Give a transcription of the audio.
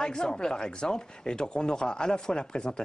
Par exemple. Et donc on aura à la fois la présentation.